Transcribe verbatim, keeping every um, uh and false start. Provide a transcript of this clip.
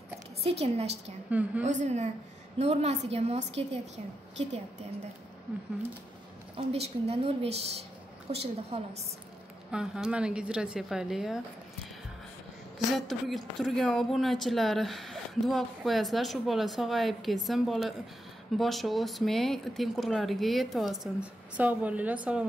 Sekinlashgan. O'zini normasiga mos ketayotgan, ketyapti endi. o'n besh kunda nol besh qo'shildi xolos. Aha, mana gidrosefaliya. Kuzatib turgan obunachilar, duo qilib qo'yasizlar, shu bola sog'ayib ketsin, bola boshi o'smay tengqurlariga yetib olsin. Sog' bo'linglar, salomat.